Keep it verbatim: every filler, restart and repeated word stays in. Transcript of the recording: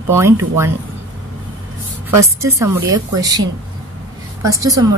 Point one. First சம்முடைய question. First sum.